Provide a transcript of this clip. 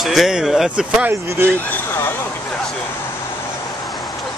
Dang, that surprised me, dude. No, don't give me that shit.